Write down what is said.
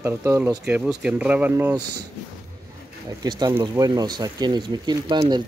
Para todos los que busquen rábanos, aquí están los buenos, aquí en Ixmiquilpan, el